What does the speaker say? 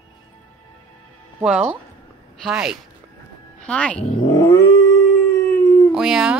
Well, hi. Hi. Oh, yeah?